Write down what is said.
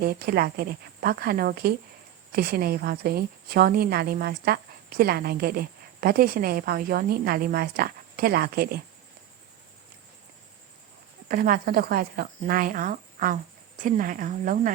တယ်ဖြစ်လာခဲ့တယ်။ဘာခနိုခိ dictionary ဖောင်ဆိုရင်ယောနိနာလီမာစတာဖြစ်လာနိုင်ခဲ့တယ်။ Bad dictionary ဖောင်ယောနိနာလီမာစတာဖြစ်လာခဲ့တယ်။ပထမဆုံးတစ်ခုကကျတော့နိုင်အောင်အောင်ဖြစ်နိုင်အောင်လုံးနိုင်။